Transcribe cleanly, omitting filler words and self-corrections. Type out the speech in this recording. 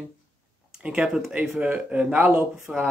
Ik heb het even nalopen vragen.